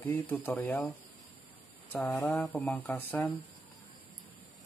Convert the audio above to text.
Tutorial cara pemangkasan.